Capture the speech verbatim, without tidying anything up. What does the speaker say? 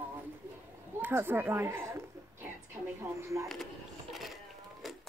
That's not nice. Cat's coming home tonight.